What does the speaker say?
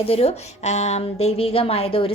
ഏതൊരു ദൈവികമായതോ ഒരു.